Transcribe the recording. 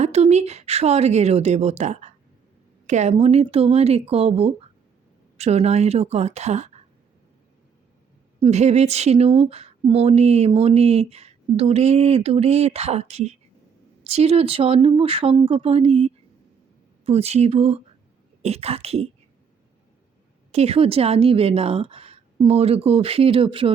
তুমি স্বর্গেরও দেবতা, কেমনে তোমারে কব প্রণয়েরও কথা। ভেবেছিনু মনে মনে দূরে দূরে থাকি, চিরজন্ম সঙ্গোপনে পুজিব একাকী। কেহ জানিবে না মোর গভীর।